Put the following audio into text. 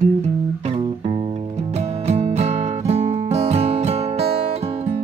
(no speech)